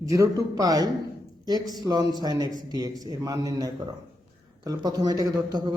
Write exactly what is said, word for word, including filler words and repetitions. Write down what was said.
Zero to pi x ln sine x dx এর মান নির্ণয় করো। তাহলে প্রথমে এটাকে ধরতে হবে।